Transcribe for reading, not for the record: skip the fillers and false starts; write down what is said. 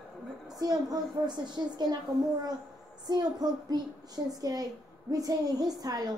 CM Punk versus Shinsuke Nakamura. CM Punk beat Shinsuke, retaining his title.